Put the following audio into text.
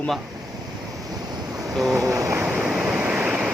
So.